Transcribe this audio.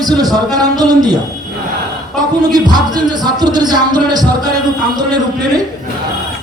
ছিল সরকার আন্দোলন দিয়া? কখনো কি ভাবছেন যে ছাত্রদের যে আন্দোলনে সরকারের রূপ আন্দোলনের রূপ নেবে?